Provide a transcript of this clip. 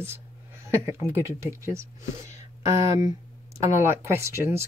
I'm good with pictures. And I like questions.